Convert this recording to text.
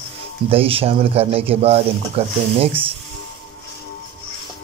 दही शामिल करने के बाद इनको करते हैं मिक्स।